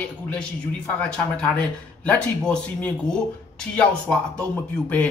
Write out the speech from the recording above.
အခုလက်ရှိ UEFA ကချမှတ်ထားတဲ့လက်ထီဘောစည်းမျဉ်းကိုထိရောက်စွာအသုံးမပြုဘဲ။